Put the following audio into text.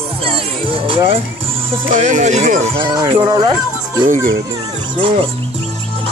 All right. How you doing? Doing all right? Doing good. Good.